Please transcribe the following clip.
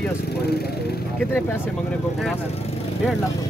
کتنے پیسے منگنے پئے مناسب؟ 1.5 لاکھ۔